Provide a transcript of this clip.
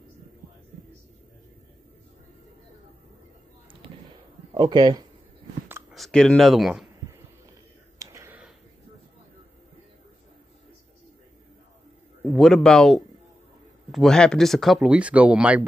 Okay, let's get another one. What about what happened just a couple of weeks ago with Mike